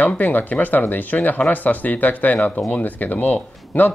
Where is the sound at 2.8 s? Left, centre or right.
Left.